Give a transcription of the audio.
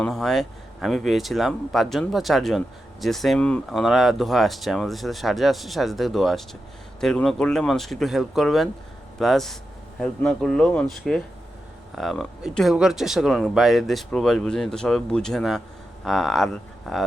মনে হয় আমি পেয়েছিলাম পাঁচজন বা চারজন, যে সেম ওনারা দোহা আসছে, আমাদের সাথে শারজা আসছে, শারজা থেকে দোহা আসছে। তো এরকম করলে মানুষকে একটু হেল্প করবেন, প্লাস হেল্প না করলেও মানুষকে একটু হেল্প করার চেষ্টা করবেন। বাইরের দেশ প্রবাস বুঝেনি তো সবাই বুঝে না। আর।